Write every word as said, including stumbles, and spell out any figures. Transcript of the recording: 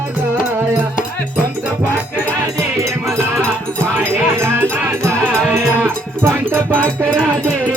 जाया. पंख पाखरा दे मला माहेराला जाया. पंख पाखरा दे.